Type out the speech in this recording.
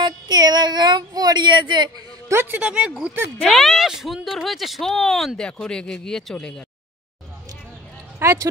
কিরকম পড়িয়েছে। ধরছি তো আমি ঘুরতে। সুন্দর হয়েছে শোন, দেখো রেগে গিয়ে চলে গেল। আচ্ছা।